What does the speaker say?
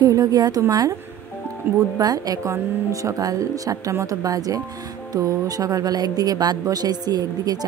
হইল গিয়া তোমার বুধবার, এখন সকাল 7টার মতো বাজে। তো সকালবেলা একদিকে ভাত বসাইছি, একদিকে।